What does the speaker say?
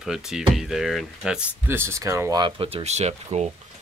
Put TV there, and this is kind of why I put the receptacle.